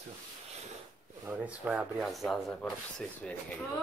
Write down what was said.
O Lourenço vai abrir as asas agora pra vocês verem aí.